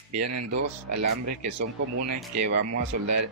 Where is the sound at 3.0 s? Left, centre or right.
Right.